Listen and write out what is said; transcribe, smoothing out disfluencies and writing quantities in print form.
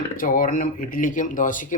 ചോറിനും ഇഡ്ഡലിക്കും ദോശയ്ക്കും.